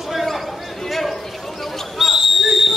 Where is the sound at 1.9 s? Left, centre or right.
Centre.